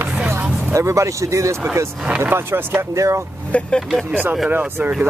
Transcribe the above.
Everybody should do this because if I trust Captain Darrell, you do something else, sir.